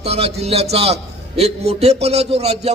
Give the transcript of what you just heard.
सातारा जिल्ह्याचा एक मोठेपणा जो राज्या.